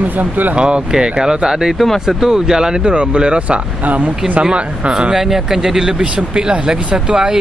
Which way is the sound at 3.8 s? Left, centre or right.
Right.